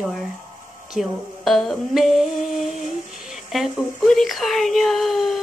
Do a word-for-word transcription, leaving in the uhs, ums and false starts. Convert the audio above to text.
Que eu amei é o unicórnio!